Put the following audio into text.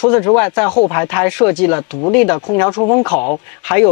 除此之外，在后排它还设计了独立的空调出风口，还有。